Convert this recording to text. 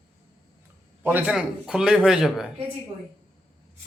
Polythene খুললেই হয়ে যাবে। কেজি কই?